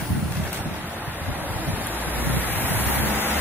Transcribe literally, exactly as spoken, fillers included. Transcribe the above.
(no speech)